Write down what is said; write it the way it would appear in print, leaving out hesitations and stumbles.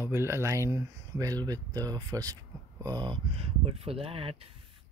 Will align well with the first, but for that.